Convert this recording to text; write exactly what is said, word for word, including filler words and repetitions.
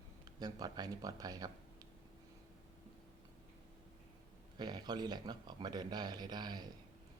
เรื่องปลอดภัยนี่ปลอดภัยครับ ก็อยากให้เขา relax เนาะออกมาเดินได้อะไรได้